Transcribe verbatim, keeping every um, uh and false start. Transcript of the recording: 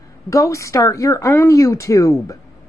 Go start your own YouTube.